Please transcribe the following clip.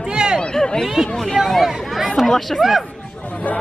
Some lusciousness.